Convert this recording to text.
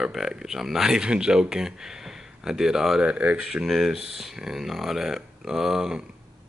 Package. I'm not even joking. I did all that extraness and all that.